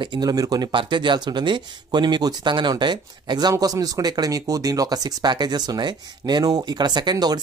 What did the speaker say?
ఇందులో మీరు కొన్ని పర్చేజ్ చేయాల్సి ఉంటుంది, కొన్ని మీకు ఉచితంగానే ఉంటాయి. ఎగ్జాంపుల్ కోసం చూసుకుంటే ఇక్కడ మీకు దీనిలో ఒక 6 ప్యాకేజెస్ ఉన్నాయి. నేను ఇక్కడ సెకండ్ ఒకటి.